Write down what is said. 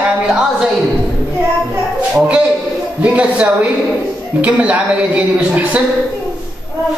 عامل A زائد B. OK، اللي كتساوي، نكمل العملية ديالي باش نحسب.